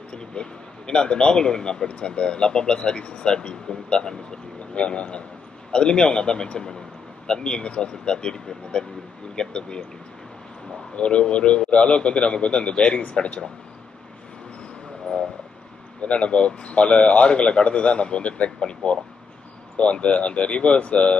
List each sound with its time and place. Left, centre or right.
0.1 s speech: left
11.0 s a man's voice: left
15.1 s vehicle: left
16.0 s a man's voice: left